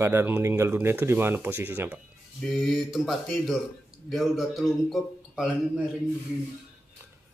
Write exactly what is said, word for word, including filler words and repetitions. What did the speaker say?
Keadaan meninggal dunia itu di mana posisinya, Pak? Di tempat tidur, dia udah telungkup, kepalanya miring begini.